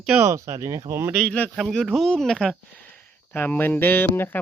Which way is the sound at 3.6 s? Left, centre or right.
Left.